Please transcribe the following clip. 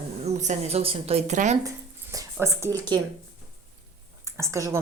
Ну, це не зовсім той тренд, оскільки, скажу вам.